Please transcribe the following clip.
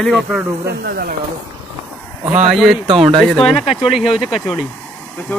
Helicopter डूब रहा है। हाँ ये तोंडा, ये इसको है ना कचौड़ी खेव कचौड़ी।